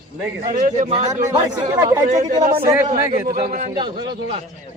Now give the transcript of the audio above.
बरं, कितीला घ्यायचे, कितीला म्हणतो? नाही घेत. सगळं थोडा.